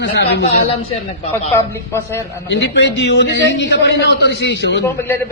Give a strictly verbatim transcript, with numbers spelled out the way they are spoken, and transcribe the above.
Sabi mo, sir. Nagpapaalam, sir, nagpapaalam. Pag public pa, sir. Ano Hindi pwede yun. Eh, hingi ka pa rin ng authorization. Hindi po maglalabas.